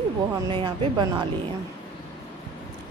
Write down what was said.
वो हमने यहाँ पे बना ली है।